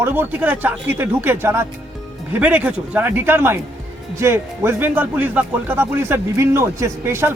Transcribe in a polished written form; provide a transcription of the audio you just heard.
পরবর্তীকালে চাকরিতে ঢুকে যারা ভেবে রেখেছো, যারা ডিটারমাইন্ড যে ওয়েস্ট বেঙ্গল পুলিশ বা কলকাতা পুলিশের বিভিন্ন যে স্পেশাল